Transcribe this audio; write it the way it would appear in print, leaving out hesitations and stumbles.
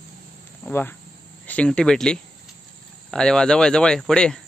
वा, शिंगटी भेटली. अरे वा, जवळ जवळ आहे, पुढे.